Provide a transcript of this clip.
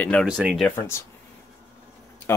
Didn't notice any difference.